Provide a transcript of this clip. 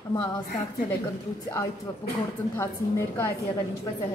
Մասնակցել եք այդ գործընթացին, ներկա եք եղել, ինչպես է։